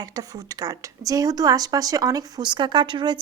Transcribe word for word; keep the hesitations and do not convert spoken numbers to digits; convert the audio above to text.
একটা food cart. যেহেতু আশপাশে অনেক ফুচকা কার্ট রয়েছে।